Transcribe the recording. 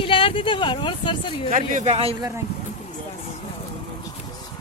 İleride de var. Orada sarı sarı görünüyor. Harbi ben ayıplardan.